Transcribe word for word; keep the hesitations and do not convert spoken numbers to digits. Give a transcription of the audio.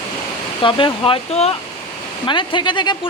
তবে হয়তো মানে থেকে থেকে পুরো।